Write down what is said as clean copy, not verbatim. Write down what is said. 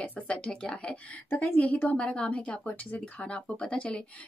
कैसा सेट है, क्या है। तो गाइस यही तो हमारा काम है कि आपको अच्छे से दिखाना, आपको पता चले।